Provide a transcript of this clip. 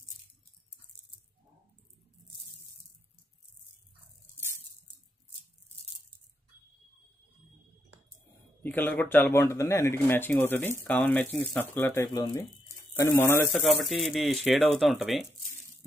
ఈ కలర్ కూడా చాలా బాగుంటుందండి, అన్నిటికీ మ్యాచింగ్ అవుతుంది. Common matching snuff colour టైప్లో ఉంది, కానీ మోనాలిసా కాబట్టి ఇది షేడ్ అవుతూ ఉంటుంది.